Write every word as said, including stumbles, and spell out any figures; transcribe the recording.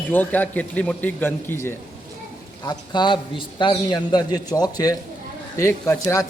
જુઓ કે આ કેટલી મોટી ગંદકી છે. આખા વિસ્તારની અંદર જે ચોક છે તે કચરા.